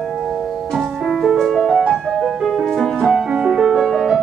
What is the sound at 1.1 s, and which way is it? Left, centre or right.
Music, centre.